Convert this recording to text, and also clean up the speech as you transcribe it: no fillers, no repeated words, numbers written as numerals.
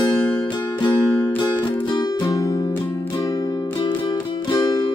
(no speech)